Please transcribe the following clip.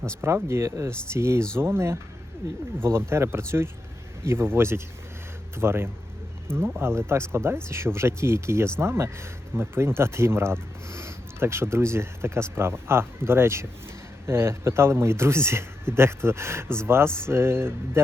Насправді з цієї зони волонтери працюють і вивозять тварин. Ну, але так складається, що вже ті, які є з нами, то ми повинні дати їм раду. Так що, друзі, така справа. А, до речі, питали мої друзі і дехто з вас, де